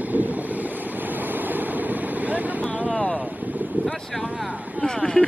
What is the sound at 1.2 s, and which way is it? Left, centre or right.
Vehicle, right.